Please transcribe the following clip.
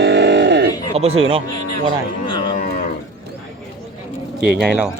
เขาบ่ซื้อเนาะ งัวไทย เจ๊ใหญ่เรา